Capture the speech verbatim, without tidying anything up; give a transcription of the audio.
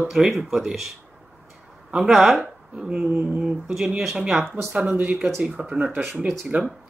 ত্রয়ীর উপদেশ। আমরা পূজনীয় স্বামী আত্মস্থানন্দজির কাছে এই ঘটনাটা শুনেছিলাম।